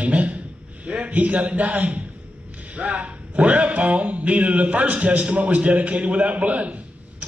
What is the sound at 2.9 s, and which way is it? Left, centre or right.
A man's voice, right.